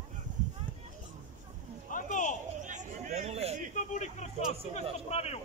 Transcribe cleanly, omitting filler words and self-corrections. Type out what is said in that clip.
Анго! Не боли кръка, стига си направил!